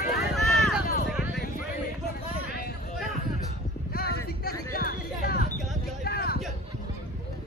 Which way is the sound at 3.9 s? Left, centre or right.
Left.